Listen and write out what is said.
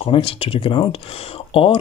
Connected to the ground, or.